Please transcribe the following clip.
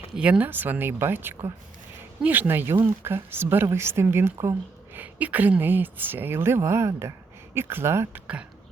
Є названий батько, ніжна юнка з барвистим вінком, і криниця, і левада, і кладка.